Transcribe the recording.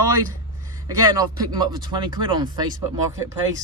Again, I've picked them up for 20 quid on Facebook Marketplace.